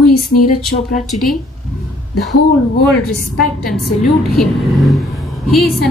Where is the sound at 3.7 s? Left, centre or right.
Centre.